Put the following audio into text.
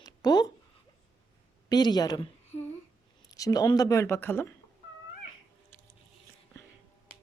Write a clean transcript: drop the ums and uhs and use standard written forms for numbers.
Bu bir yarım. Şimdi onu da böl bakalım.